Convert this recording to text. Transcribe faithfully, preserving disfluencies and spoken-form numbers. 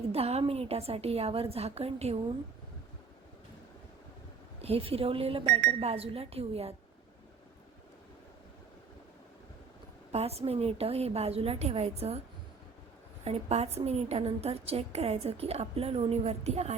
दहा मिनिटासाठी यावर झाकण ठेवून हे फिरवलेलं बॅटर बाजूला ठेवूयात. पाच मिनिटं हे बाजूला ठेवायचं आणि पाच मिनिटानंतर चेक करायचं की आपलं लोणीवरती.